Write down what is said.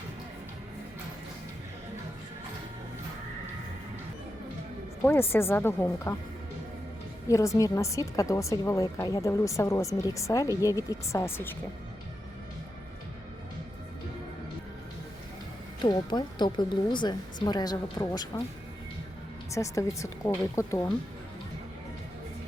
В поясі ззаду гумка. І розмірна сітка досить велика. Я дивлюся, в розмірі XL, є від XS. Топи, блузи з мережева прошва. Це 100% котон.